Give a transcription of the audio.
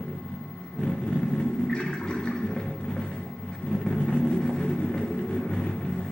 (no speech)